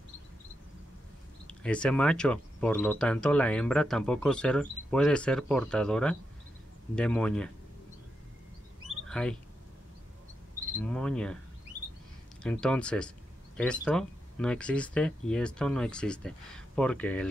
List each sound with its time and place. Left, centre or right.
1.5 s speech: centre
9.0 s speech: centre
10.8 s speech: centre
12.4 s speech: centre